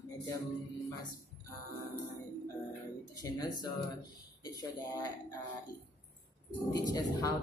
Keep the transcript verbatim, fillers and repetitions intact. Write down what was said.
Madam Mas uh, uh, YouTube channel. So it show that uh, it teach us how.